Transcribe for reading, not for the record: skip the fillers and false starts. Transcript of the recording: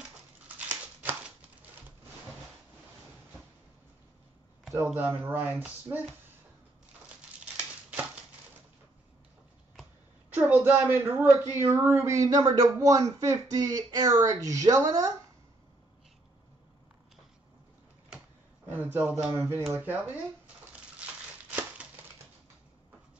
Double diamond Ryan Smyth. Triple diamond rookie ruby number to 150 Eric Gelinas. And a double diamond Vinny Lecavalier.